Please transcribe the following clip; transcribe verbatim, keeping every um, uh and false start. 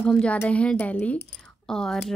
अब हम जा रहे हैं दिल्ली और।